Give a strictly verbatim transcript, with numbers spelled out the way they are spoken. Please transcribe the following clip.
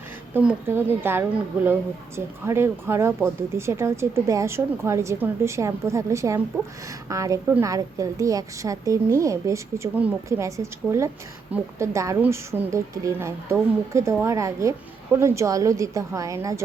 তো মুখটা কিন্তু দারুণ গ্লো হচ্ছে। ঘরের ঘরোয়া পদ্ধতি, সেটা হচ্ছে একটু বেসন, ঘরে যে কোনো একটু শ্যাম্পু থাকলে শ্যাম্পু আর একটু নারকেল দিয়ে একসাথে নিয়ে বেশ কিছুক্ষণ মুখে ম্যাসেজ করলে মুখটা দারুণ সুন্দর ক্লিন হয়। তো মুখে দেওয়ার আগে কোনো জলও দিতে হয় না।